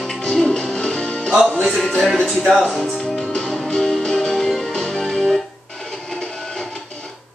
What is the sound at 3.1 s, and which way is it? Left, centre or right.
Music, centre.